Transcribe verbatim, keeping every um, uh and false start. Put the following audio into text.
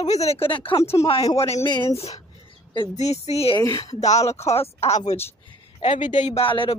Reason it couldn't come to mind what it means is D C A, dollar cost average. Every day you buy a little.